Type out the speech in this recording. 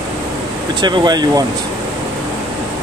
Whichever way you want.